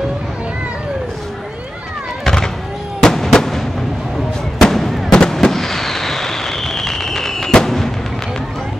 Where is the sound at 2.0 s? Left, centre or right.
Centre.